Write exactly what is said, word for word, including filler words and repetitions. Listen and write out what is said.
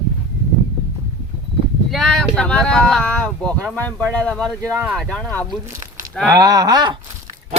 લ્યા, તમારા બોખરામાં એમ પડ્યા, તમારે જરા જાણે આબુ. હા હા.